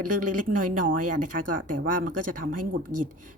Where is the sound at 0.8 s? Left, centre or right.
Right.